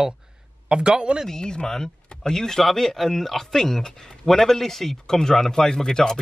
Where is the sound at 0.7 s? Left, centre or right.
Right.